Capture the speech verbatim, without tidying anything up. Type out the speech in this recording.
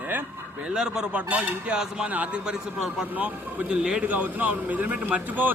Welder పొరపాటునో, ఇంటి యాజమాన్య ఆర్థిక పరిస్థితి పొరపాటునో కొంచెం లేట్ కావచ్చు, అప్పుడు మెజర్మెంట్ మర్చిపోవచ్చు.